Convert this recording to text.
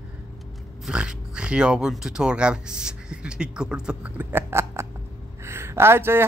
خیابون تو طرقبه ریکورد کنه. هر جای.